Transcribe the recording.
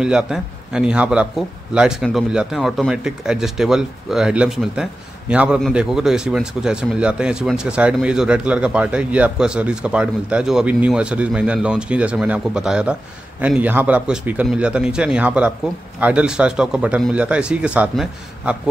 मिल जाते हैं। एंड यहाँ पर आपको लाइट्स कंट्रोल मिल जाते हैं, automatic adjustable headlamps मिलते हैं। यहाँ पर अपना देखोगे तो एसी वेंट्स कुछ ऐसे मिल जाते हैं। एसी वेंट्स के साइड में ये जो रेड कलर का पार्ट है ये आपको एसेसरीज का पार्ट मिलता है, जो अभी न्यू एसेसरीज महिंद्रा ने लॉन्च की, जैसे मैंने आपको बताया था। एंड यहाँ पर आपको स्पीकर मिल जाता है नीचे। एंड यहाँ पर आपको idol start stop का बटन मिल जाता है। इसी के साथ में आपको।